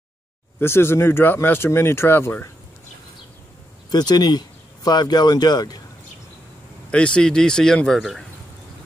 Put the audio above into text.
This is a new Droughtmaster Mini Traveler. Fits any 5-gallon jug. AC-DC inverter.